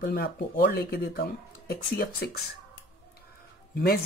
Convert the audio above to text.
मैं आपको और लेके देता हूं, XeF6। मैं।